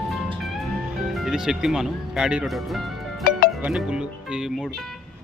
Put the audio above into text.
ఇది శక్తిమాను paddy rotator. ఇవన్నీ బుల్లు, ఈ మూడు.